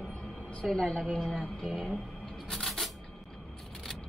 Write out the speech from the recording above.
So, ilalagay na natin.